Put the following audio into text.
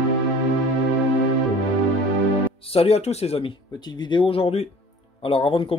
Salut à tous les amis, petite vidéo aujourd'hui. Alors avant de commencer,